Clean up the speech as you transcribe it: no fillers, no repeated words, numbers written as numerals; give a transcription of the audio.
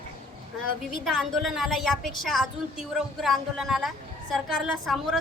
विविध आंदोलनाला, यापेक्षा अजून तीव्र उग्र आंदोलनाला सरकारला सामोरं.